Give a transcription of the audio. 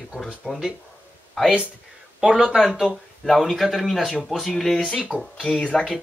Que corresponde a este. Por lo tanto, la única terminación posible es ico, que es la que